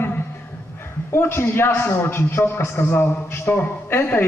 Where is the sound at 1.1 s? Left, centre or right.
Left.